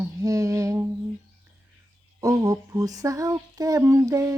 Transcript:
แฮง โอ้ผู้สาวแก้มแด